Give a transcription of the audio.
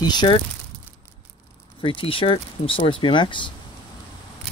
T-shirt, free t-shirt from Source BMX.